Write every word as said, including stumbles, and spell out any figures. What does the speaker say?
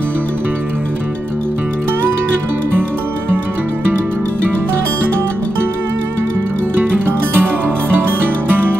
(no speech)